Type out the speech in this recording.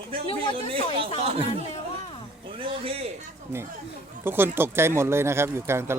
นึกว่าจะสอยเสานั้นแล้วอ่ะ ผมนึกว่าพี่ นี่ ทุกคนตกใจหมดเลยนะครับ อยู่กลางตลาด